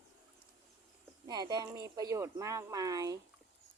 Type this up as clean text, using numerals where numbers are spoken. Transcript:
แหน่แดงมีประโยชน์มากมาย